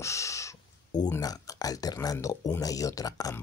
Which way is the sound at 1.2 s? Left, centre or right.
Left.